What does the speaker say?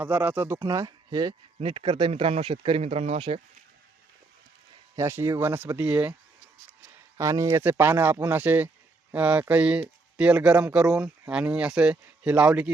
आजाराचं दुखणं हे नीट करते मित्रांनो, शेतकरी मित्रांनो. असे हे अशी वनस्पती आहे आणि याचे पानं आपण असे काही तेल गरम करून आणि असे हे लावले की.